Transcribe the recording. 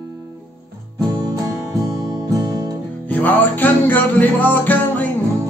Ich brauch kein Gürtel, ich brauch keinen Ring.